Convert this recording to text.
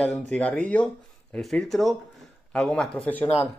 De un cigarrillo, el filtro, algo más profesional.